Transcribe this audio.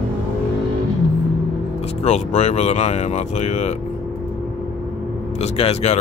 This girl's braver than I am, I'll tell you that. This guy's got